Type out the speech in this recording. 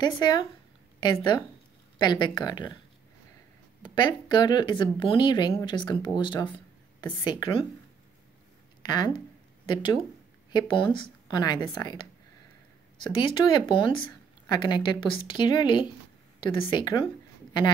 This here is the pelvic girdle. The pelvic girdle is a bony ring which is composed of the sacrum and the two hip bones on either side. So these two hip bones are connected posteriorly to the sacrum and